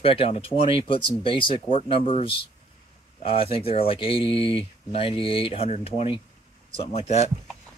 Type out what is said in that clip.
Back down to 20, put some basic work numbers. I think they're like 80, 98, 120, something like that.